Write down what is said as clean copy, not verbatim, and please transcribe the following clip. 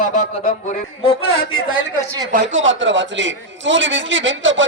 बाबा कदम गोरे मोकळ्या हाती जाईल कशी, बायको मात्र वाचली. चूल विजली, भिंत.